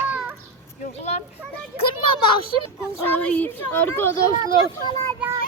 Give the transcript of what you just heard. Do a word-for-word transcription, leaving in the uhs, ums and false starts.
Yok lan. Kırma bak şimdi. Ay arkadaşlar.